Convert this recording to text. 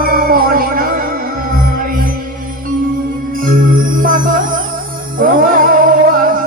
মলিনারী। মাগো। ও।